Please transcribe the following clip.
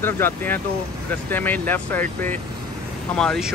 तरफ जाते हैं तो रास्ते में लेफ़्ट साइड पे हमारी।